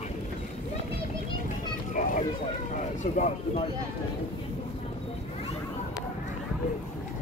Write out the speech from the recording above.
I was like, so that the night.